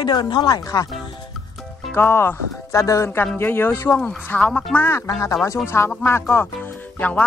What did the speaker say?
เดินเท่าไหร่ค่ะ ก็จะเดินกันเยอะๆช่วงเช้ามากๆนะคะ แต่ว่าช่วงเช้ามากๆก็อย่างว่า